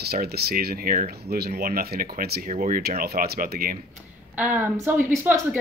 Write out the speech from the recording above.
To start the season here, losing 1-0 to Quincy here. What were your general thoughts about the game? So we spoke to the